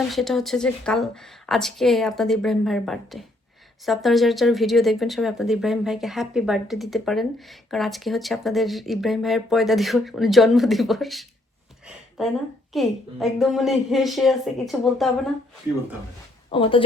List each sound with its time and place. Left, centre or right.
0.1 s speech: centre
11.9 s a sound: centre
12.7 s speech: centre
16.5 s speech: centre